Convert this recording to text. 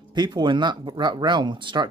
People in that realm start